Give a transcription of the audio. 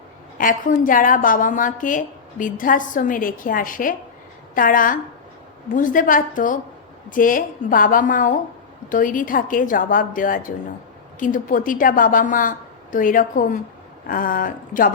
এখন যারা বাবা মাকে বৃদ্ধাশ্রমে রেখে আসে, তারা বুঝতে পারত যে বাবা মাও তৈরি থাকে জবাব দেওয়ার জন্য, কিন্তু প্রতিটা বাবা মা তো এরকম জবাব।